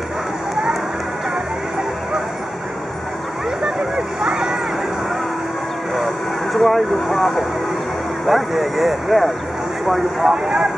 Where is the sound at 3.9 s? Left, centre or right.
Right.